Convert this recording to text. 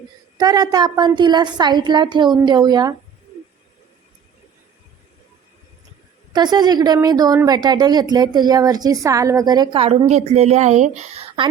तर आता आपण तिला साईडला ठेवून देऊया. तसंच इकडे मी 2 बटाटे घेतले, त्याच्यावरची साल वगैरे काढून घेतलेले आहे. आणि